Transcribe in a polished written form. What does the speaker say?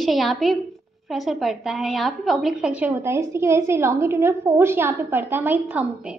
यहाँ पे प्रेशर पड़ता है, यहाँ पे ऑब्लिक फ्लेक्सर होता है, इसकी वजह से लॉन्गिट्यूडनल फोर्स यहाँ पे पड़ता है हमारी थंब पे।